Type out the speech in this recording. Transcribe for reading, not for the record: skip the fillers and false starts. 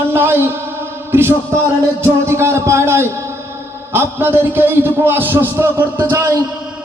নাই, কৃষক তার ন্যায্য অধিকার পায় নাই। আপনাদেরকে এইটুকু আশ্বস্ত করতে চাই।